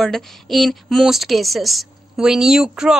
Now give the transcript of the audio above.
In most cases. When you cross